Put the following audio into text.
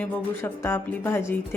बघू शकता आपली भाजी इथे.